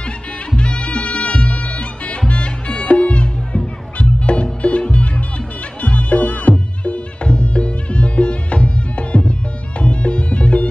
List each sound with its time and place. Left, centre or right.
0.6 s music: left